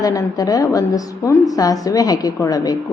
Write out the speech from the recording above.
ನಂತರ 1 ಸ್ಪೂನ್ ಸಾಸಿವೆ ಹಾಕಿಕೊಳ್ಳಬೇಕು.